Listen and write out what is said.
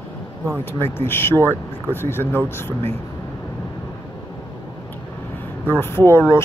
I'm going to make these short because these are notes for me. There are four Rosh.